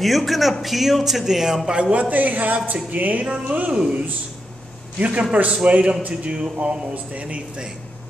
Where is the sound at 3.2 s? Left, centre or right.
Right.